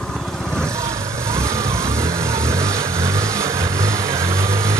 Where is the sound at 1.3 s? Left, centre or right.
Right.